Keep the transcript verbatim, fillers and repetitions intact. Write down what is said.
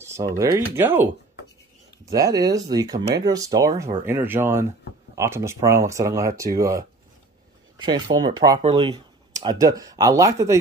So there you go. That is the Commander of Stars or Energon Optimus Prime. Like I said, I'm gonna have to uh, transform it properly. I do, I like that they